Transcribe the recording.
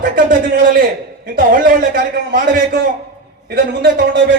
ತಕ್ಕಂತ ದಿನಗಳಲ್ಲಿ ಇಂಥ ಒಳ್ಳೆ ಒಳ್ಳೆ ಕಾರ್ಯಕ್ರಮ ಮಾಡಬೇಕು, ಇದನ್ನು ಮುಂದೆ ತಗೊಂಡೋಗ್ಬೇಕು.